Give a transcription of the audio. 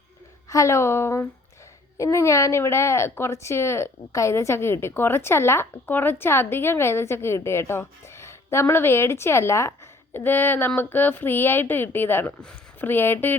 Hello, ഇന്ന് ഞാനിവിടെ കുറച്ച് കൈതച്ചക്ക കിട്ടി. കുറച്ചല്ല, കുറച്ചധികം കൈതച്ചക്ക കിട്ടി കേട്ടോ. നമ്മൾ മേടിച്ചതല്ല, ഇത് നമുക്ക് ഫ്രീ ആയിട്ട് കിട്ടിയതാണ്. ഫ്രീ ആയിട്ട്.